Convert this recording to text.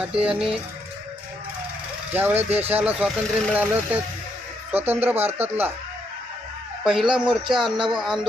साठे यांनी ज्यावेळेस देशाला स्वातंत्र्य मिळालं, तर स्वतंत्र भारतातला पहिला मोर्चा अण्णा.